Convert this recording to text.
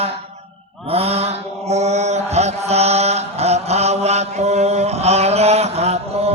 Namo tassa bhagavato arahato